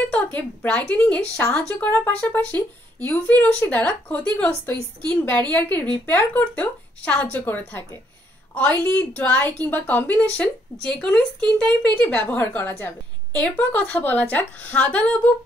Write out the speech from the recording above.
ত্বকে ব্রাইটেনিং এ সাহায্য করার পাশাপাশি ইউভি রশ্মি দ্বারা ক্ষতিগ্রস্ত স্কিন ব্যারিয়ারকে রিপেয়ার করতেও সাহায্য করে থাকে। অয়েলি, ড্রাই কিংবা কম্বিনেশন যে কোনো স্কিন টাইপে এটি ব্যবহার করা যাবে। এরপর কথা বলা যাক হাদা লাবো।